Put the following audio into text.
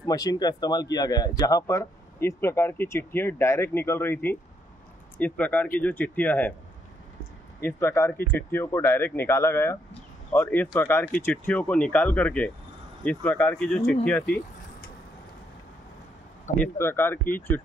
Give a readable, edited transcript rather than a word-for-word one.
Machine का इस्तेमाल किया गया है, जहां पर इस प्रकार की चिट्ठियां डायरेक्ट निकल रही थी। इस प्रकार की जो चिट्ठियां हैं, इस प्रकार की चिट्ठियों को डायरेक्ट निकाला गया और इस प्रकार की चिट्ठियों को निकाल करके इस प्रकार की जो चिट्ठियां थी, इस प्रकार की।